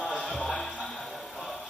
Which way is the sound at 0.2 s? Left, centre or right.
Centre.